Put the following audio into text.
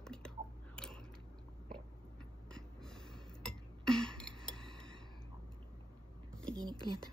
Gitu. Begini kelihatan.